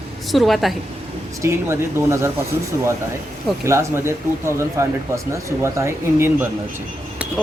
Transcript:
सुरुवात आहे? स्टीलमध्ये 2000पासून सुरुवात आहे. ग्लासमध्ये 2500पासून सुरुवात आहे इंडियन बर्नरची.